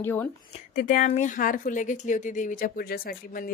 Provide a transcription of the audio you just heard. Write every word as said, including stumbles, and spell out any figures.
घेऊन तिथे आम्ही हार फुले घेतली होती देवीच्या पूजेसाठी मंदिर.